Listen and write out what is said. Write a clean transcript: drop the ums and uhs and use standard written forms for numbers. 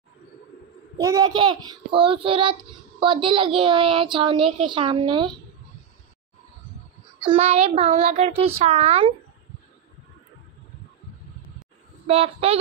ये देखें खूबसूरत पौधे लगे हुए हैं छावनी के सामने। हमारे भावनगर की शान देखते।